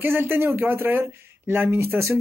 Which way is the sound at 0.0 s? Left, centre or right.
Right.